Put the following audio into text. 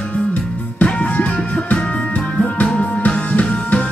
다시 한번 보고 싶고.